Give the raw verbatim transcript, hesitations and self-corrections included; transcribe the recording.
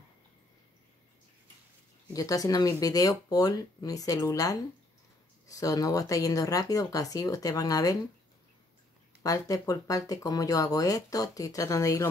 Yo estoy haciendo mis videos por mi celular. So no voy a estar yendo rápido porque así ustedes van a ver parte por parte cómo yo hago esto. Estoy tratando de ir lo